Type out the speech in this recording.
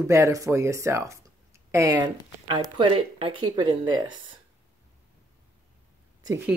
Better for yourself. And I keep it in this to keep.